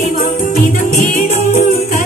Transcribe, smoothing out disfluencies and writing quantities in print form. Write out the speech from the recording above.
நிதம் தேடும்.